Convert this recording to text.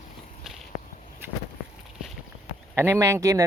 อันนี้แมงกินเหรอ